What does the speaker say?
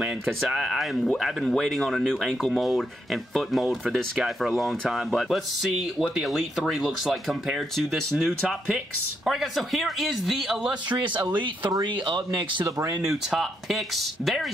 Man, because I've been waiting on a new ankle mold and foot mold for this guy for a long time, but let's see what the Elite 3 looks like compared to this new Top Picks. Alright guys, so here is the illustrious Elite 3 up next to the brand new Top Picks. Very